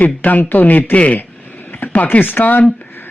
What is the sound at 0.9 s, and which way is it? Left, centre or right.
Speech, left.